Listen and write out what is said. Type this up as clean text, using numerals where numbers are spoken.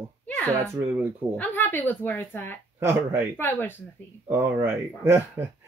Yeah. So that's really, really cool. I'm happy with where it's at. All right. Probably where it's gonna be. All right.